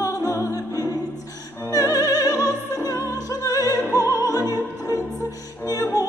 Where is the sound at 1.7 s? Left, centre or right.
Left.